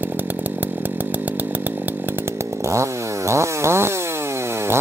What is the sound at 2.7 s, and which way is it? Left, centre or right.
Chainsaw, right.